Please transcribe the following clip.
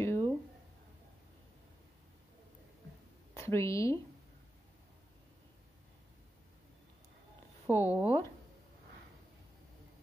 2, 3, 4.